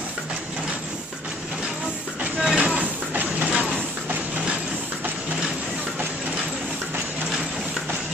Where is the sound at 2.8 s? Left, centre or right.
Right.